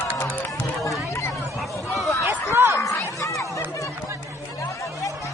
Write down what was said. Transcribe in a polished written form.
Yes, bro.